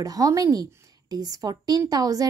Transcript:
How many? It is 14,000.